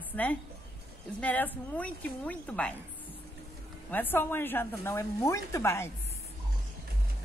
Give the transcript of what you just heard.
Né? Eles merecem muito e muito mais. Não é só uma janta, não, é muito mais.